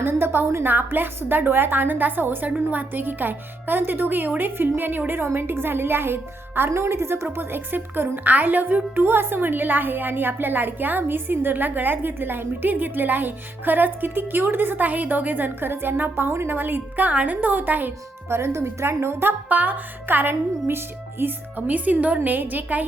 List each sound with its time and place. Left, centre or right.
0.0 s a woman's voice: right
0.4 s speech: right
0.7 s a woman's voice: right
6.7 s speech: right
7.3 s speech: right
16.6 s speech: right
18.3 s speech: right
19.5 s speech: right
21.5 s speech: right